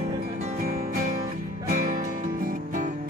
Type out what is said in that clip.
(no speech)